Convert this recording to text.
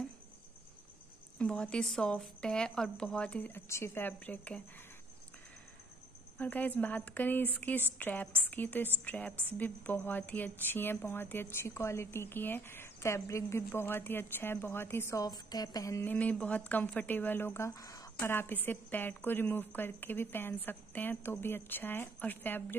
बहुत ही सॉफ्ट है और बहुत ही अच्छी फैब्रिक है। और गाइस बात करें इसकी स्ट्रैप्स की, तो स्ट्रैप्स भी बहुत ही अच्छी हैं, बहुत ही अच्छी क्वालिटी की हैं। फैब्रिक भी बहुत ही अच्छा है, बहुत ही सॉफ्ट है, पहनने में भी बहुत कंफर्टेबल होगा। और आप इसे पैड को रिमूव करके भी पहन सकते हैं तो भी अच्छा है। और फैब्रिक।